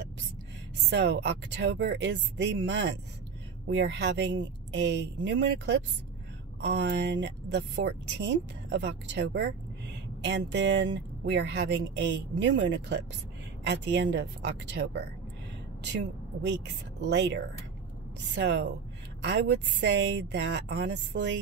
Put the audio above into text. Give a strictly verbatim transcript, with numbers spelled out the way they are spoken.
So October is the month. We are having a new moon eclipse on the fourteenth of October, and then we are having a new moon eclipse at the end of October, two weeks later. So I would say that honestly,